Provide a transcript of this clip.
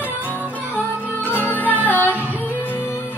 Menyudahi.